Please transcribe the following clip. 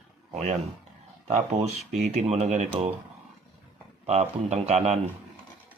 O yan. Tapos, pihitin mo na ganito, papuntang kanan.